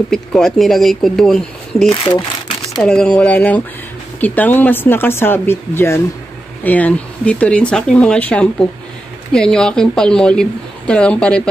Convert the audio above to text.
Gupit ko at nilagay ko dun dito. Talagang wala nang kitang mas nakasabit dyan. Ayan. Dito rin sa aking mga shampoo. Yan yung aking Palmolive. Talagang pare.